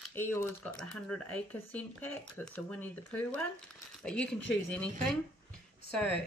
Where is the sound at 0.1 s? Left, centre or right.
Centre.